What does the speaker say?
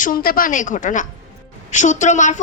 শুনতে পান এই ঘটনা। সূত্র মারফত।